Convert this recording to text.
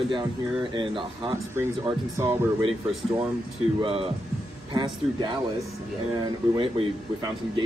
Down here in Hot Springs, Arkansas, we were waiting for a storm to pass through Dallas, and we found some gate.